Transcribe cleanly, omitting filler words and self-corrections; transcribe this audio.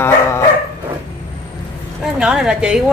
Cái nhỏ này là chị của.